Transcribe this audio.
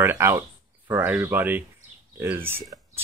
Out for everybody is.